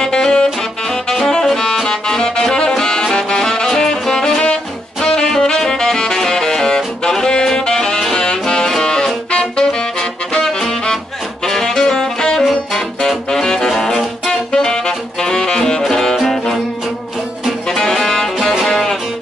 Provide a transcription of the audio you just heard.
(no speech)